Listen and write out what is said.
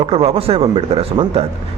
Doctor Babasaheb Ambedkar असं म्हणतात.